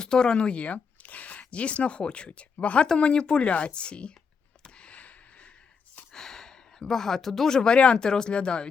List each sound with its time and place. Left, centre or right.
0.0 s speech: centre
2.8 s speech: centre
4.6 s a sound: left
6.1 s speech: centre